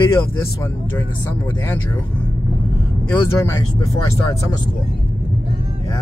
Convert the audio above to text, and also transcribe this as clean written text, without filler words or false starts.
Video of this one during the summer with Andrew. It was during before I started summer school. Yeah.